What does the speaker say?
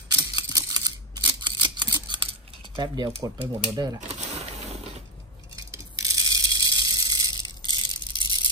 แป๊บเดียวกดไปหมดออเดอร์ละ